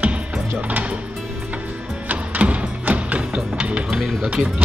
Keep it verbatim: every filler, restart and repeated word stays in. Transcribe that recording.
ガチャッと取ったのこれをはめるだけって。